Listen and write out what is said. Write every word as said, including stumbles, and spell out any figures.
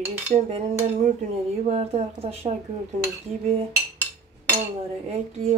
Benim de mürdüm eriği vardı arkadaşlar, gördüğünüz gibi. Onları ekliyorum.